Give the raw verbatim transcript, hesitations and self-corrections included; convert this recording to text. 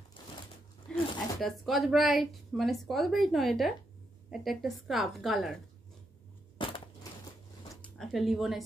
একটা Scotch Brite, মানে Scotch Brite নয় এটা, এটা একটা স্ক্রাব গালার, একটা লিভনের।